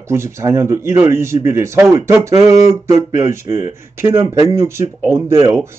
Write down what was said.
94년도 1월 21일 서울 특특특별시. 키는 165인데요.